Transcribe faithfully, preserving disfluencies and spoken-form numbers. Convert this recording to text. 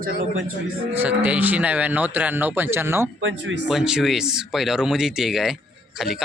पंचवीस. सत्याऐंशी नव्याण्णव त्र्याण्णव पंच्याण्णव पंचवीस. पंचवीस. पहिल्या रूममध्ये येते काय खाली.